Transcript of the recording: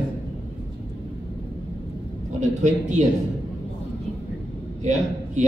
On the 20th, yeah, he